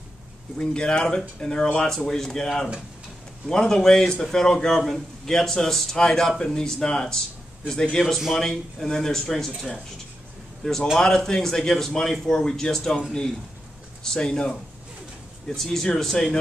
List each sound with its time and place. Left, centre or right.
0.6 s a man's voice: centre
14.0 s a man's voice: centre